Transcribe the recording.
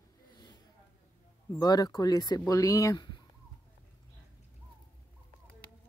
Bora colher cebolinha.